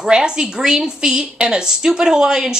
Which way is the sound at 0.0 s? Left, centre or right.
Centre.